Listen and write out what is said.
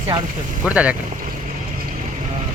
कुठचा ट्रॅक्टर?